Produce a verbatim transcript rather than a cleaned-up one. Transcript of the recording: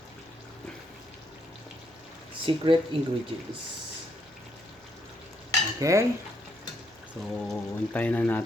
Secret ingredients. Okay? So, hintayin na natin.